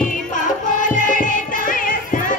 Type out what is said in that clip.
पापोलड़े तां।